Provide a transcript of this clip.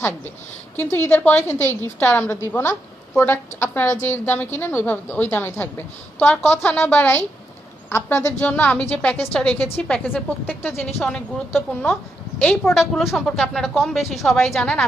থাকবে। কিন্তু ঈদের পরে কিন্তু এই গিফটটা আর আমরা দিব না। প্রোডাক্ট আপনারা যে দামে কিনেন ওইভাবে ওই দামে থাকবে। তো আর কথা না বাড়াই, আপনাদের জন্য আমি যে প্যাকেজটা রেখেছি, প্যাকেজের প্রত্যেকটা জিনিস অনেক গুরুত্বপূর্ণ। এই প্রোডাক্টগুলো সম্পর্কে আপনারা কম বেশি সবাই জানেন।